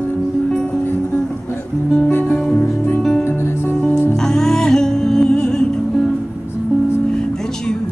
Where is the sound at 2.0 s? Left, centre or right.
Left.